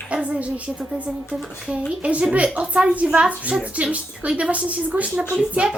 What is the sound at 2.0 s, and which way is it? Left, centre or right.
A woman's voice, right.